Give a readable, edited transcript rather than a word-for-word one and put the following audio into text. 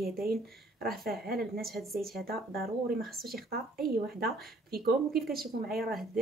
اليدين. راه فعال البنات هذا الزيت هذا، ضروري ما خصوش يخطا اي وحده فيكم. وكيف كتشوفوا معايا راه.